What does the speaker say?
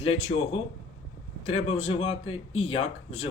Для чого треба вживати і як вживати.